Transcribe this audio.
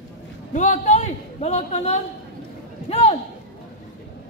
Dua kali belok kanan, jalan.